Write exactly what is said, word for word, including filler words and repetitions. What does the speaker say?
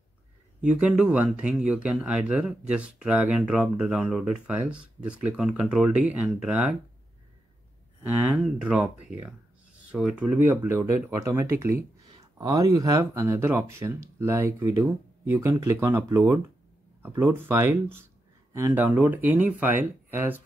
You can do one thing, you can either just drag and drop the downloaded files. Just click on Control D and drag and drop here. So it will be uploaded automatically. Or you have another option like we do, you can click on upload, upload files and download any file as